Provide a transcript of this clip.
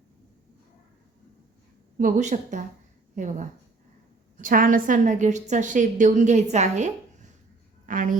बघू शकता, हे बघा, छान असा नगेट्सचा शेप देऊन घ्यायचा आहे आणि.